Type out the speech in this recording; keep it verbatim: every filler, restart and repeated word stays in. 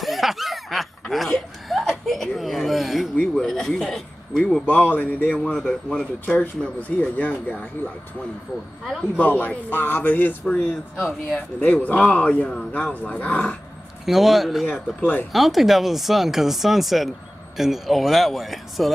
Yeah. Yeah, yeah. We, we were we we were balling, and then one of the one of the church members, he a young guy, he like twenty-four. He bought like five of his friends. Oh yeah. And they was all young. I was like, ah. You know what? We really have to play. I don't think that was the sun, because the sun set in over that way. So.